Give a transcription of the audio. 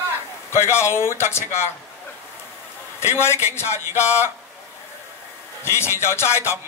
佢而家好得戚啊！點解啲警察而家以前就齋揼？